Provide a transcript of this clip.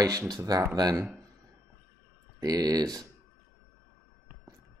To that then is